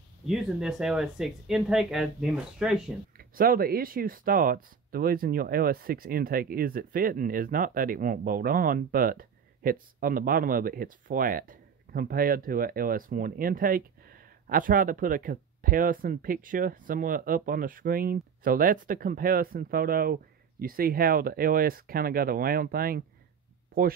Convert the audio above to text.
Using this LS6 intake as demonstration. So the issue starts, the reason your LS6 intake isn't fitting is not that it won't bolt on, but it's on the bottom of it, it's flat compared to a LS1 intake. I tried to put a comparison picture somewhere up on the screen. So that's the comparison photo. You see how the LS kind of got a round thing? Portion.